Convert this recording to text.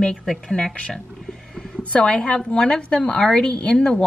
Make the connection. So I have one of them already in the